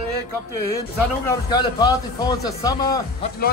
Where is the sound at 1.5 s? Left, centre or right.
Centre.